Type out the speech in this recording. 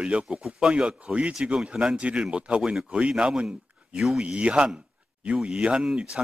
걸렸고 국방위가 거의 지금 현안 질의를 못하고 있는 거의 남은 유이한.